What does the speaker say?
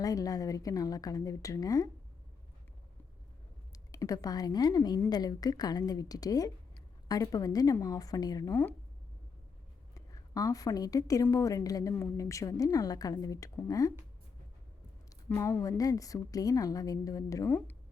இல்லாத வரைக்கும் நல்லா கலந்து விட்டுருங்க. இப்போ பாருங்கள், நம்ம இந்த அளவுக்கு கலந்து விட்டுட்டு அடுப்பை வந்து நம்ம ஆஃப் பண்ணிடணும். ஆஃப் பண்ணிவிட்டு திரும்ப ஒரு 2லேருந்து 3 நிமிஷம் வந்து நல்லா கலந்து விட்டுக்கோங்க. மாவு வந்து அந்த சூட்லேயே நல்லா வெந்து வந்துடும்.